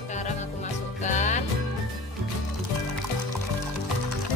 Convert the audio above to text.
Sekarang aku masukkan.